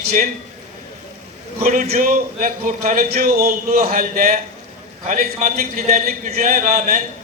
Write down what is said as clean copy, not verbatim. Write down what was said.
İçin kurucu ve kurtarıcı olduğu halde karizmatik liderlik gücüne rağmen.